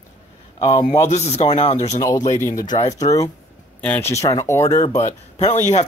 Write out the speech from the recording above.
While this is going on, there's an old lady in the drive-thru, and she's trying to order, but apparently you have